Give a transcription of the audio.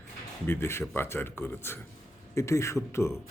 বিদেশে পাচার করেছে। এটাই সত্য।